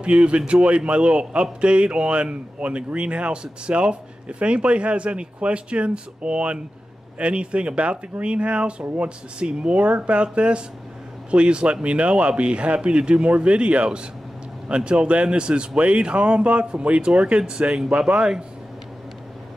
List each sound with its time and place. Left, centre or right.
0.0 s a man's voice: right